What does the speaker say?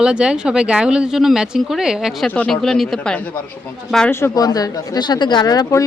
বলা যায় সবাই গায়ে হলুদের জন্য ম্যাচিং করে একসাথে অনেকগুলো নিতে পারেন। 1250। এটার সাথে গারারা পড়লে।